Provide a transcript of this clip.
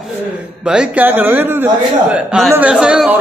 भाई क्या करोगे तुम? मतलब वैसे।